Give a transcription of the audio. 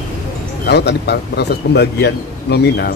Kalau tadi proses pembagian nominal.